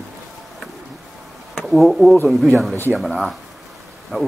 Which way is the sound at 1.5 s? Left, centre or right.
Centre.